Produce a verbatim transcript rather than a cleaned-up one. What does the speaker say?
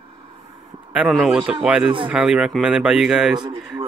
I don't know what the, why this is highly recommended by you guys.